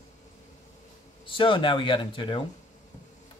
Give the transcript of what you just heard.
So now we got into do.